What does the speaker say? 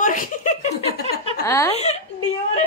हैं?